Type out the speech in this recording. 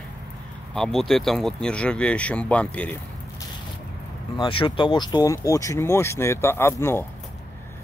Об вот этом вот нержавеющем бампере. Насчет того, что он очень мощный, это одно.